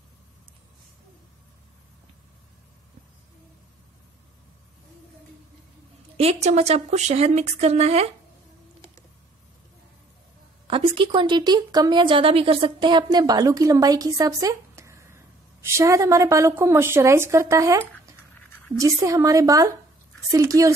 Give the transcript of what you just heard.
1 चम्मच आपको शहद मिक्स करना है। आप इसकी क्वांटिटी कम या ज्यादा भी कर सकते हैं अपने बालों की लंबाई के हिसाब से। शहद हमारे बालों को मॉइस्चराइज करता है, जिससे हमारे बाल सिल्की और